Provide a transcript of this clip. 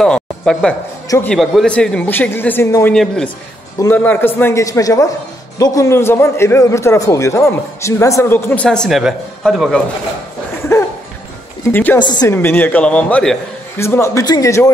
Tamam. Bak bak. Çok iyi bak, böyle sevdim. Bu şekilde seninle oynayabiliriz. Bunların arkasından geçmece var. Dokunduğun zaman ebe öbür tarafı oluyor, tamam mı? Şimdi ben sana dokundum, sensin ebe. Hadi bakalım. İmkansız senin beni yakalaman var ya. Biz buna bütün gece.